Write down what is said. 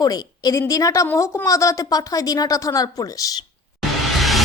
করে এদিন দিনহাটা মহকুমা আদালতে পাঠায় দিনহাটা থানার পুলিশ।